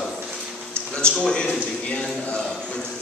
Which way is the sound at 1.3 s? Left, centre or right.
Centre.